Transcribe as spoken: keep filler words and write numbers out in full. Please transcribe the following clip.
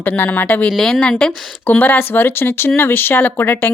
ఉంటుందన్నమాట. వీళ్ళు ఏంటంటే కుంభరాశి వారు చిన్న చిన్న విషయాలకు కూడా.